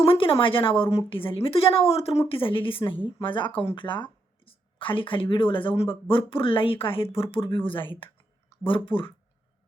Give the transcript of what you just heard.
तू म्हणते ना माझ्या नावावर मोठी झाली, मी तुझ्या नावावर तर मोठी झालेलीच नाही. माझ्या अकाउंटला खाली खाली व्हिडिओला जाऊन बघ, भरपूर लाईक आहेत, भरपूर व्ह्यूज आहेत, भरपूर.